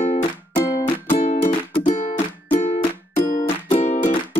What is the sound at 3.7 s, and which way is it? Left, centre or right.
Music, left.